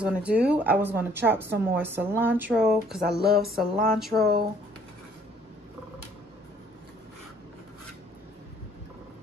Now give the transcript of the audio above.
Gonna do, I was gonna chop some more cilantro because I love cilantro.